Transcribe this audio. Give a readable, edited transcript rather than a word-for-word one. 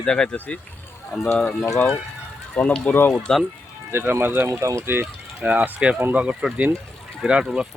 দেখাইতেছি আমরা নগাঁও প্রণব বড়ুয়া উদ্যান, যেটার মাঝে মোটামুটি আজকে 15 আগস্টের দিন বিরাট উল্লাস।